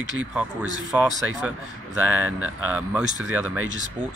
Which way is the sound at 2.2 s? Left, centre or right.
Right.